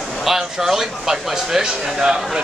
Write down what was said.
Hi, I'm Charlie, Pike Place Fish, and I'm going to